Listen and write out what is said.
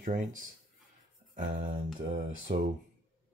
Constraints, and so.